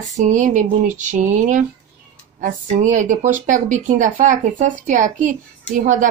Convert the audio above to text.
Assim, bem bonitinha. Assim, aí depois pega o biquinho da faca, é só esfiar aqui e rodar.